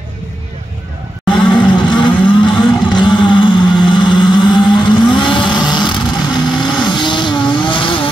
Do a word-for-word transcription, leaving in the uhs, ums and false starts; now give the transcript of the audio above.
(no speech)